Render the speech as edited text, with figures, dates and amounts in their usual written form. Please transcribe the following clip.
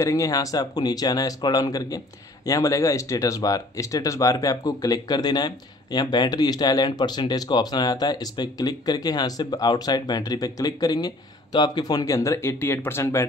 करेंगे, यहाँ से आपको नीचे आना है स्क्रॉल डाउन करके, यहाँ मिलेगा status bar. Status bar पे आपको क्लिक कर देना है। यहाँ battery style and percentage का ऑप्शन आता है, इस पर क्लिक करके यहाँ से आउटसाइड बैटरी पे क्लिक करेंगे तो आपके फ़ोन के अंदर 88% बैटरी।